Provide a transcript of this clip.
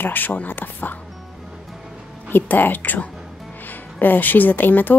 አድራሻውን አጠፋ። ይታያችሁ በ1900።